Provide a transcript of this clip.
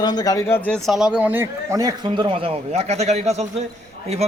গাড়িটা যে চালাবে অনেক অনেক সুন্দর মজা পাবে। এক হাতে গাড়িটা চলছে এই।